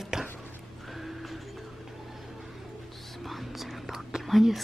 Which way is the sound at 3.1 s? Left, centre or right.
Centre.